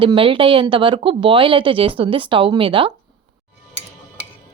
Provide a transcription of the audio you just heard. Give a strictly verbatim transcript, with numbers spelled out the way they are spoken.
Melt అయ్యేంత వరకు boil అయితే చేస్తుంది స్టవ్ మీద.